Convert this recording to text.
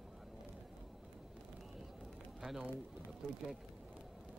Hano with the free kick.